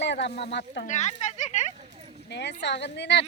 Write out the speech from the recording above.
లేదమ్మా మొత్తం. నేను సగం తిన.